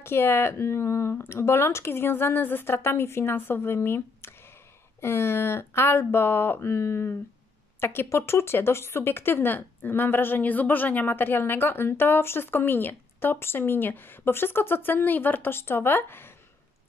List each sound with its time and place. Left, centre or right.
0.0 s speech: left